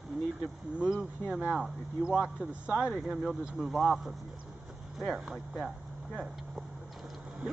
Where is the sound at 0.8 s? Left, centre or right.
Centre.